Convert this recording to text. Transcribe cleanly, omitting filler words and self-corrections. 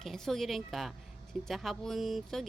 계속 이러니까 진짜 화분 속에.